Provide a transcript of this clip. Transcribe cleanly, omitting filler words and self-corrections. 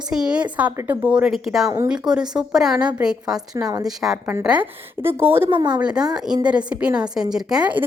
தோசையே சாப்பிட்டுட்டு போர் அடிக்குதா? உங்களுக்கு ஒரு சூப்பரான பிரேக்ஃபாஸ்ட் நான் வந்து ஷேர் பண்ணுறேன். இது கோதுமை மாவில் தான் இந்த ரெசிபி நான் செஞ்சுருக்கேன். இது.